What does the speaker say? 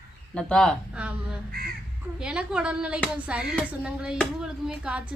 என்னத்தா? ஆமா, எனக்கு உடல்நிலை கொஞ்சம் சரியில்லை சொன்னாங்களே, இவங்களுக்குமே காய்ச்சல்.